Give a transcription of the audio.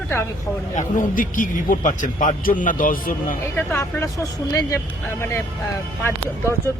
ওটা আমি খবর নেব। এখনো অবধি কি রিপোর্ট পাচ্ছেন? 5 জন না 10 জন না? এটা তো আপনারা সব শুনলেন যে মানে 5 জন 10 জন।